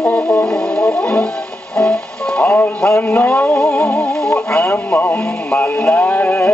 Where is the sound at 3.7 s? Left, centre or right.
Centre.